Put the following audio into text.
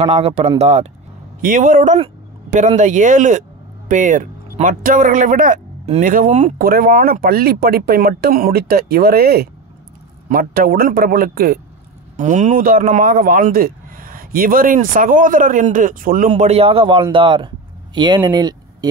மகனாக பிறந்தார். இவருடன் பிறந்த 7 பேர் மற்றவர்களை விட மிகவும் குறைவான பள்ளி படிப்பை மட்டும் முடித்த இவரே மற்ற உடன்பிறப்புகளுக்கு முன்னுதாரணமாக வாழ்ந்து இவரின் சகோதரர் என்று சொல்லும்படியாக வாழ்ந்தார். ஏனெனில்